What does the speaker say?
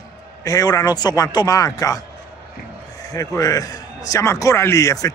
E ora non so quanto manca. Siamo ancora lì, effettivamente.